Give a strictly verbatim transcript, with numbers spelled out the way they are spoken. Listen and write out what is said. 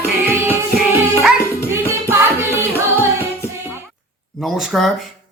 খেয়েছে, তিনি পাগলি হয়েছে। নমস্কার।